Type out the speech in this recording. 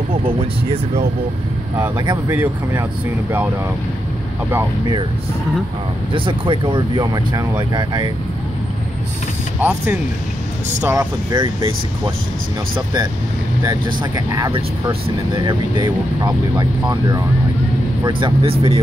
But when she is available, like I have a video coming out soon about mirrors. Just a quick overview on my channel. Like I often start off with very basic questions, you know, stuff that just like an average person in the everyday will probably like ponder on. Like, for example, this video.